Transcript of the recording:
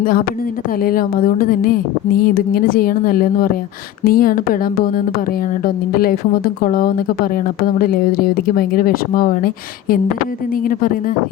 ആ പെണ്ണ് നിന്റെ തലയിലാവും. അതുകൊണ്ട് തന്നെ നീ ഇതിങ്ങനെ ചെയ്യണം നല്ലതെന്ന് പറയാം. നീയാണ് പെടാൻ പോകുന്നതെന്ന് പറയാണ് കേട്ടോ. നിന്റെ ലൈഫ് മൊത്തം കുളമാവുമെന്നൊക്കെ പറയണം. അപ്പോൾ നമ്മുടെ രേവതിക്ക് ഭയങ്കര വിഷമമാവാണ്. എന്താ രേവതി നീ ഇങ്ങനെ പറയുന്നത്?